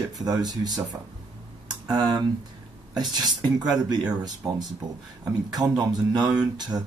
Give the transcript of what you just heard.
For those who suffer. It's just incredibly irresponsible. I mean, condoms are known to